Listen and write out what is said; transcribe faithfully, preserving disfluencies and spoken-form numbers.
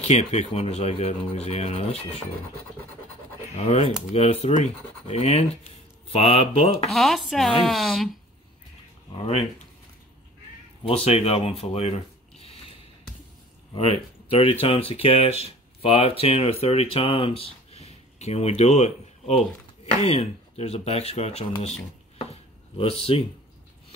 Can't pick winners like that in Louisiana, that's for sure. All right, we got a three and five bucks. Awesome. Nice. All right. We'll save that one for later. All right, thirty times the cash, five, ten, or thirty times. Can we do it? Oh, and there's a back scratch on this one. Let's see.